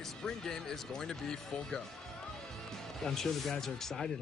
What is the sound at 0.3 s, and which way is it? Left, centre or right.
Speech, centre.